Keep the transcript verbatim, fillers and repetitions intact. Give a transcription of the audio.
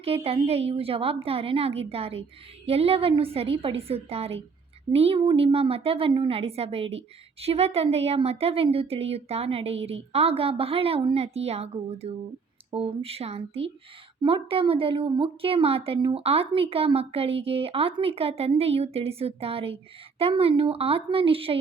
ತಂದೆಯು ಜವಾಬ್ದಾರನಾಗಿದ್ದಾರೆ, ಎಲ್ಲವನ್ನು ಸರಿಪಡಿಸುತ್ತಾರೆ. ನೀವು ನಿಮ್ಮ ಮತವನ್ನು ನಡೆಸಬೇಡಿ, ಶಿವತಂದೆಯ ಮತವೆಂದು ತಿಳಿಯುತ್ತಾ ನಡೆಯಿರಿ, ಆಗ ಬಹಳ ಉನ್ನತಿಯಾಗುವುದು. ಓಂ ಶಾಂತಿ. ಮೊಟ್ಟ ಮೊದಲು ಮುಖ್ಯ ಮಾತನ್ನು ಆತ್ಮಿಕ ಮಕ್ಕಳಿಗೆ ಆತ್ಮಿಕ ತಂದೆಯು ತಿಳಿಸುತ್ತಾರೆ. ತಮ್ಮನ್ನು ಆತ್ಮನಿಶ್ಚಯ.